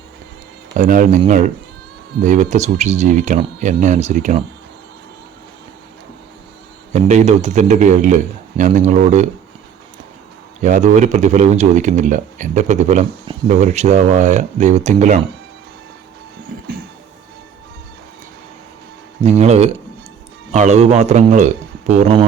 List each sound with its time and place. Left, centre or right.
0.8 s speech: right
6.9 s speech: right
10.6 s speech: right
19.2 s speech: right